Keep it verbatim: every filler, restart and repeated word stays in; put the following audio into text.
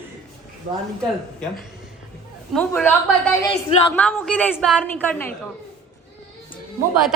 બહાર નીકળ. કેમ? હું બ્લોગ બતાવી દઈશ, બ્લોગમાં મૂકી દઈશ. બહાર નીકળ નહીં તો હું બતા.